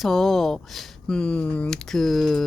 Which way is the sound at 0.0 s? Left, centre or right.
Centre.